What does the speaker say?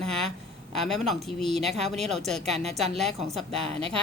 นะคะแม่มะหน่องทีวีนะคะ วันนี้เราเจอกันนะจันทร์แรกของสัปดาห์นะคะ